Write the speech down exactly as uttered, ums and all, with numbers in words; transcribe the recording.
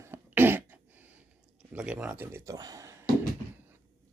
Lagay mo natin dito.